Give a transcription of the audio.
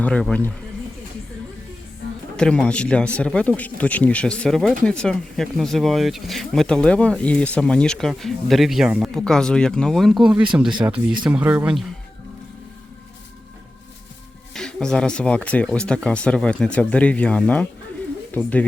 Гривень. Тримач для серветок, точніше серветниця, як називають, металева і сама ніжка дерев'яна. Показую як новинку, 88 гривень. Зараз в акції ось така серветниця дерев'яна. Тут